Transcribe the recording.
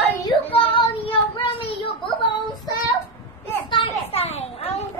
You go in your room and your boo boo self. It's Einstein.